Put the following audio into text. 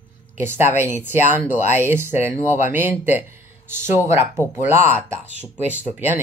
che stava iniziando a essere nuovamente sovrappopolata su questo pianeta.